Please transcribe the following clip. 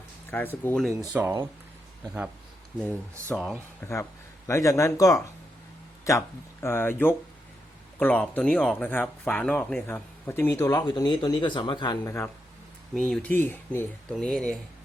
คลายสกรู1 2นะครับ1 2นะครับ หลังจากนั้นก็ จับ ยก กรอบตัวนี้ออกนะครับ ฝานอกนี่ครับก็จะมีตัวล็อกอยู่ตรงนี้ตัวนี้ก็สำคัญนะครับ มีอยู่ที่นี่ตรงนี้นี่